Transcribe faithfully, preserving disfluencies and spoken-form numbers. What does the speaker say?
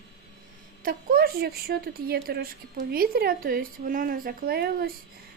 Також, якщо тут є трошки повітря, то есть воно не заклеїлось.